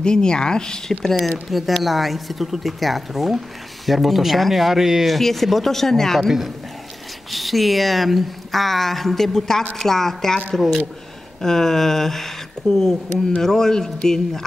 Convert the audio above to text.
Din Iași și predă la Institutul de Teatru. Iar Botoșani are... Și este botoșănean și a debutat la teatru cu un rol din